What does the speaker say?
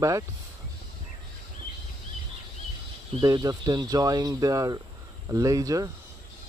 Bats, they just enjoying their leisure.